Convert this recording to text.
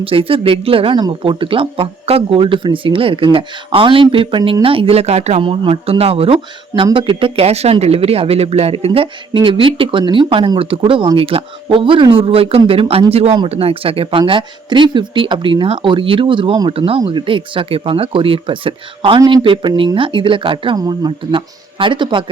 Size ரெகுலராக நம்ம போட்டுக்கலாம். பக்கா கோல்டு ஃபினிஷிங்கில் இருக்குங்க. ஆன்லைன் பே பண்ணிங்கன்னா இதில் காட்டுற அமௌண்ட் மட்டும்தான் வரும். நம்ம கிட்ட cash on delivery அவைலபிளாக இருக்குங்க. நீங்கள் வீட்டுக்கு வந்தோடனையும் பணம் கொடுத்து கூட வாங்கிக்கலாம். ஒவ்வொரு 100 ரூபாய்க்கும் வெறும் 5 ரூபா மட்டும்தான் எக்ஸ்ட்ரா கேட்பாங்க. 350 அப்படின்னா ஒரு 20 ரூபா மட்டும்தான் உங்ககிட்ட எக்ஸ்ட்ரா கேட்பாங்க courier person. Online பே பண்ணிங்கன்னா இதில் காட்டுற அமௌண்ட் மட்டும்தான். அடுத்து பார்க்க.